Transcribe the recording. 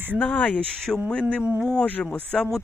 Знає, що ми не можемо.